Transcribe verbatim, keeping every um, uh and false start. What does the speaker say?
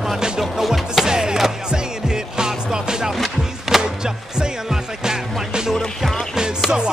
Man, them don't know what to say. Uh, saying hip hop started out in Queensbridge. Uh, saying lines like that, man, you know them can't live. So.